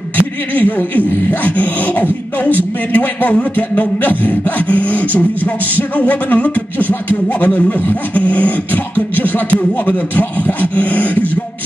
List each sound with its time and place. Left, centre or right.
0.6 s speech: left